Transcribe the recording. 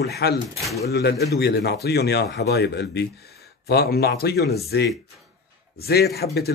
الحل وقول له للأدوية اللي نعطيهم إياها حبايب قلبي، فبنعطيهم الزيت، زيت حبة.